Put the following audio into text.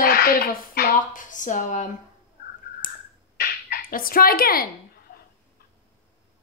A bit of a flop, so let's try again.